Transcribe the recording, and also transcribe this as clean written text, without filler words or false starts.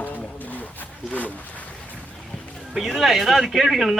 இப்போ இதுல ஏதாவது கேள்விகள்?